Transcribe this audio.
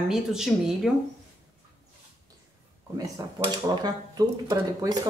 Amido de milho. Começar, pode colocar tudo para depois.